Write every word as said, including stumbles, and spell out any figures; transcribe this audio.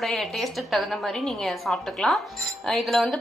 டேஸ்ட்டுக்கு தகுந்த மாதிரி நீங்கள் சாப்பிட்டுக்கலாம். இதில் வந்து.